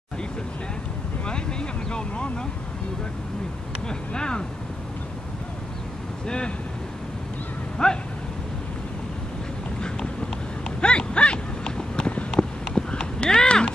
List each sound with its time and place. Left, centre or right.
1.2 s vehicle: left
4.1 s speech: left
6.2 s speech: left
7.7 s speech: left
9.8 s a sound: left
12.3 s clip-clop: centre